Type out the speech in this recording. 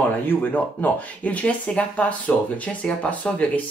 La Juve no, no, il CSKA Sofia, il CSKA Sofia che